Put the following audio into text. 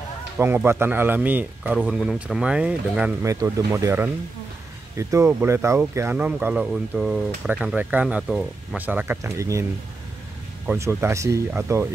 Pengobatan alami Karuhun Gunung Ciremai dengan metode modern. Itu boleh tahu Ki Anom kalau untuk rekan-rekan atau masyarakat yang ingin konsultasi atau